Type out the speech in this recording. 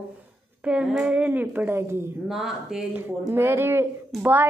फिर मेरी नहीं पड़ेगी। ना, तेरी कौन। मेरी बाय।